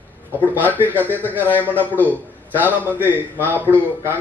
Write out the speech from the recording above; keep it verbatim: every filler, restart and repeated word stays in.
అప్పుడు పార్టీలకు అతీతంగా రాయమన్నప్పుడు చాలా మంది మా అప్పుడు కాంగ్రెస్.